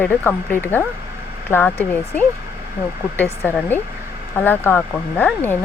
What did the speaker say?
కంప్లీట్గా క్లాత్ వేసి కుట్టేస్తారండి. అలా కాకుండా నేను.